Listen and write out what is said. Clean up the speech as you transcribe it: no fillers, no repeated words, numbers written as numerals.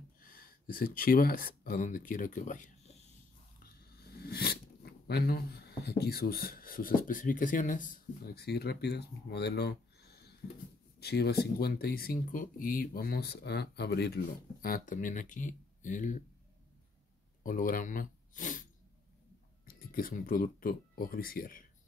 Dice Chivas a donde quiera que vaya. Bueno, aquí sus especificaciones, así rápidas, modelo Chiva 55, y vamos a abrirlo. Ah, también aquí el holograma, que es un producto oficial.